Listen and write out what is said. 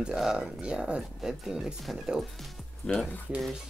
Yeah, I think it looks kind of dope. Yeah. Here's